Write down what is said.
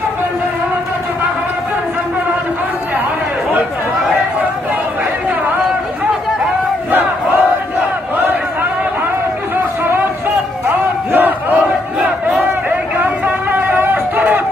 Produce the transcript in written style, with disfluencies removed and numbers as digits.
Pension.